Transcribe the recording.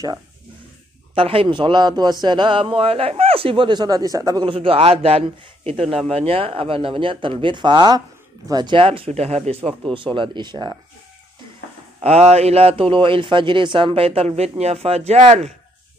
Tarhim salatu wassalamu alaihi, masih boleh sholat isya. Tapi kalau sudah adzan itu namanya apa namanya? Terbit fajar, sudah habis waktu sholat isya. Ila tulu'il fajri, sampai terbitnya fajar.